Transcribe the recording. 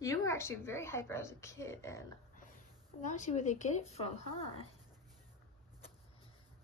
You were actually very hyper as a kid, and now I see where they get it from, huh?